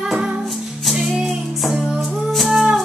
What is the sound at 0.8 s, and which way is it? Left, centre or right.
Music, centre.